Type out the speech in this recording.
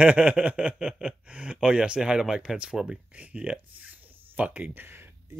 Oh, yeah, say hi to Mike Pence for me. Yeah, fucking.